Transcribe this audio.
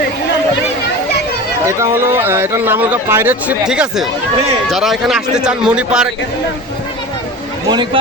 এটা হলো, এটার নাম হলো পাইরেট শিপ, ঠিক আছে? যারা এখানে আসতে চান মণি পার্ক।